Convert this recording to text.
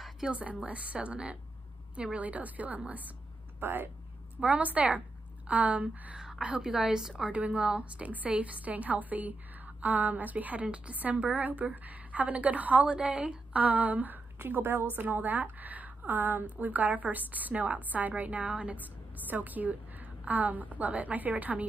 It feels endless, doesn't it? It really does feel endless, but we're almost there. I hope you guys are doing well, staying safe, staying healthy. As we head into December, I hope you're having a good holiday, jingle bells and all that. We've got our first snow outside right now and it's so cute. Love it. My favorite time of